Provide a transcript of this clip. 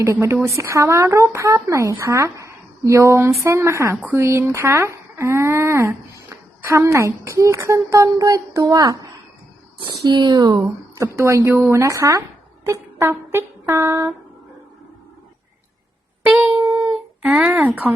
เด็กๆมาดูสิคะว่ารูปภาพไหนคะ โยงเส้นมาหา queen คะคำไหนที่ขึ้นต้นด้วยตัว Q กับตัว U นะคะ ติ๊กตอกติ๊กตอกปิ้งของ